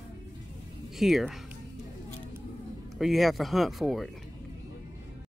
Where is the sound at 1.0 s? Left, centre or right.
Centre.